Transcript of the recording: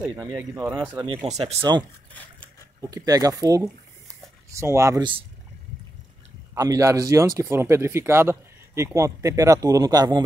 Aí, na minha ignorância, na minha concepção, o que pega fogo são árvores há milhares de anos que foram pedrificadas e com a temperatura no carvão.